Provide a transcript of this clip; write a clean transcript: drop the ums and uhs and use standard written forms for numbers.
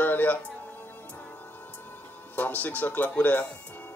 Earlier, from 6 o'clock we're there.